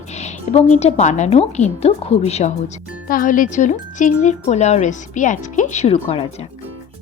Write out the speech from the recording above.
এবং এটা বানানো কিন্তু খুবই সহজ। তাহলে চলুন চিংড়ির পোলাও রেসিপি আজকে শুরু করা যাক।